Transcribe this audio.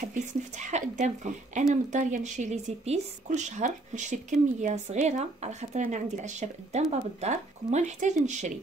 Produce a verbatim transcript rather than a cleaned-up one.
حبيت نفتحها قدامكم. أنا من الدار نشري les épices كل شهر، نشري بكمية صغيرة على خاطر أنا عندي العشاب قدام باب الدار، كما نحتاج نشري.